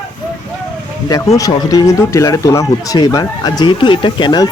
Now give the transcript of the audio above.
দেখো সরস্বতী কিন্তু ট্রেলারে তোলা হচ্ছে এবার। আর যেহেতু এটা ক্যানাল